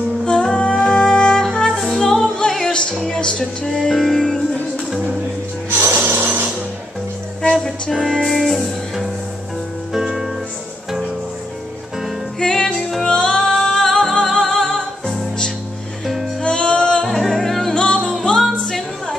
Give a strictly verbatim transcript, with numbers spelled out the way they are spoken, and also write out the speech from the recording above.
I had the loneliest yesterday. Every day in your arms, I know the ones in my.